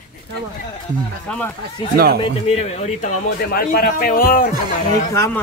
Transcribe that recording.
Cama, sinceramente, mire, ahorita vamos de mal para peor, camarada.